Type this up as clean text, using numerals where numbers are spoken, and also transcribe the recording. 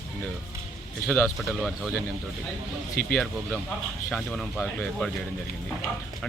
And Yashoda hospital వారి సౌజన్యంతో CPR programme Shantivanam పార్క్లో ఏర్పాటు చేయడం జరిగింది.